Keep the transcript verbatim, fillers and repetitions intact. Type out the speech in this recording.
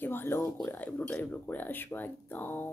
ভালো করে আইব্রো টাইব্রো করে আসবো একদম।